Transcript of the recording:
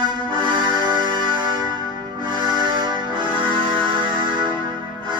(no speech)